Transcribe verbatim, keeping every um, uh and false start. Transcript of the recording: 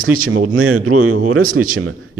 Слідчими однією, другою говорив слідчими.